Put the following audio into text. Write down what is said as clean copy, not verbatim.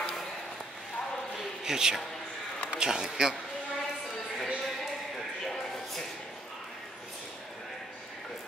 Here, Charlie. Charlie, heel. Good. Sit. Good.